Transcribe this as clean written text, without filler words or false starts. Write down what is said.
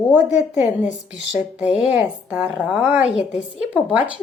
Ходите, не спішите, стараєтесь і побачите.